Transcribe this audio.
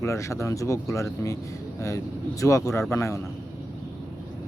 সাধারণ যুবকগুলারে তুমি জুয়াখোর আর বানায়ও না।